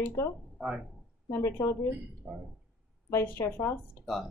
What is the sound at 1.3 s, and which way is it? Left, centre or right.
Speech, left.